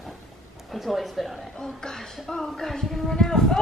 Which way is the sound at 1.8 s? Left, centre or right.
Centre.